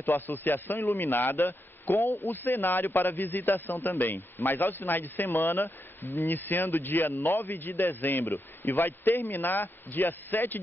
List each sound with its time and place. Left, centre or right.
0.0 s a man's voice: left